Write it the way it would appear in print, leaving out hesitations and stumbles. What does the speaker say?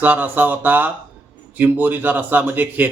रसा होता चिंबोरीचा रस्सा म्हणजे.